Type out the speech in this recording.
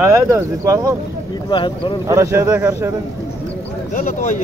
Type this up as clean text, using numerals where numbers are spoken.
هذا زيد واحد آخر، زيد واحد آخر. ارش هذاك، ارش هذاك. لا لا طويل.